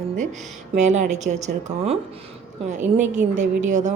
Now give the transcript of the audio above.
வந்து மேலே அடுக்கி வச்சுருக்கோம். இன்றைக்கி இந்த வீடியோ தான்.